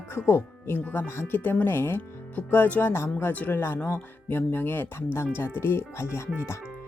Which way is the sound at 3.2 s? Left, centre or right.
Left.